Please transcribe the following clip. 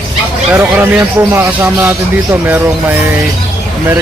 Pero karamihan po mga kasama natin dito, merong may American.